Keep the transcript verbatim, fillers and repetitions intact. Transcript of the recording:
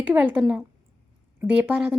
వెళ్తున్నాం. దీపారాధన.